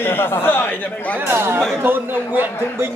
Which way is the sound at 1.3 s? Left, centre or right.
Right.